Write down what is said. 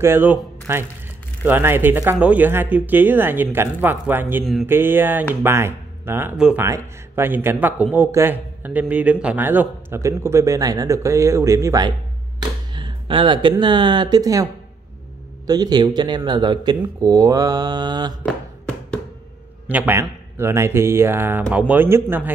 luôn. Đây, loại này thì nó cân đối giữa hai tiêu chí là nhìn cảnh vật và nhìn cái nhìn bài đó, vừa phải, và nhìn cảnh vật cũng ok, anh em đi đứng thoải mái luôn. Là kính của VB này nó được cái ưu điểm như vậy. Là kính tiếp theo tôi giới thiệu cho anh em là loại kính của Nhật Bản. Loại này thì mẫu mới nhất năm.